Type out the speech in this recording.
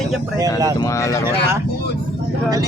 Yan, dito mga laruan.